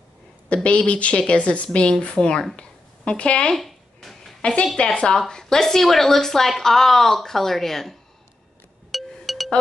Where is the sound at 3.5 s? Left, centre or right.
Centre.